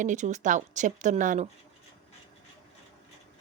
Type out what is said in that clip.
చూస్తావు, చెప్తున్నాను.